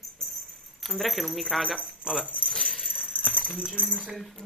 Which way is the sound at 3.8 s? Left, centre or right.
Left.